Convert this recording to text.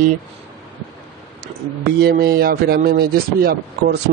BA में या फिर एमए में, जिस भी आप कोर्स।